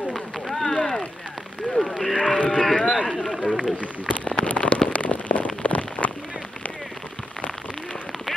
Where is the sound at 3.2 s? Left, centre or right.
Centre.